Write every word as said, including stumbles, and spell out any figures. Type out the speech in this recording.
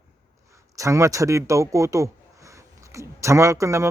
장마철이 떴고 또 장마가 끝나면.